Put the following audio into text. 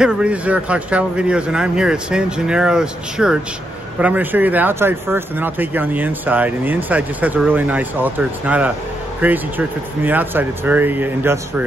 Hey everybody, this is Eric Clark's Travel Videos, and I'm here at San Gennaro's Church, but I'm going to show you the outside first, and then I'll take you on the inside. And the inside just has a really nice altar. It's not a crazy church, but from the outside it's very industrial.